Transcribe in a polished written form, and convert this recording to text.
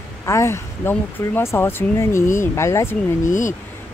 아휴, 너무 굶어서 죽느니 말라 죽느니.